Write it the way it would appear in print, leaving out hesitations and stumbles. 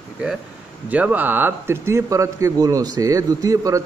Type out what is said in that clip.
ठीक है, जब आप तृतीय परत के गोलों से द्वितीय परत